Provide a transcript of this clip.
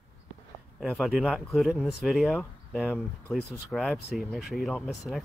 And if I do not include it in this video, then please subscribe so you make sure you don't miss the next